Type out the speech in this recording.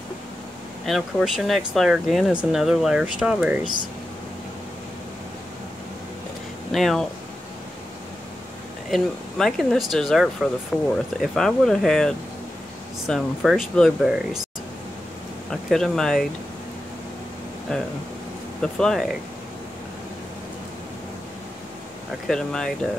And of course your next layer again is another layer of strawberries. Now, in making this dessert for the 4th, if I would have had some fresh blueberries, I could have made the flag. I could have made